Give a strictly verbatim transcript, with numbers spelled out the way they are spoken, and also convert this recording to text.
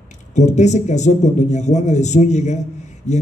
Cortés se casó con doña Juana de Zúñiga y en